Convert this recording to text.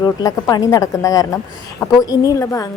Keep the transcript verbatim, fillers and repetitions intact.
റോഡിലൊക്കെ പണി നടക്കുന്ന കാരണം. അപ്പോൾ ഇനിയുള്ള ഭാഗങ്ങൾ.